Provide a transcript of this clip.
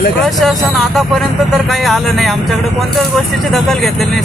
प्रशासन आतापर्यंत तर काही आलं नाही आमच्याकडे, कोणत्याच गोष्टीची दखल घेतलेली नाही.